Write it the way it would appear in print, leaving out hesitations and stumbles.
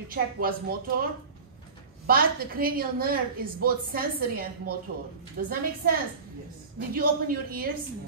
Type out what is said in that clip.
You checked was motor, but the cranial nerve is both sensory and motor. Does that make sense? Yes. Did you open your ears?